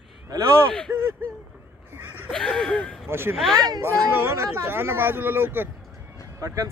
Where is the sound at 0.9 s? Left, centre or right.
Right.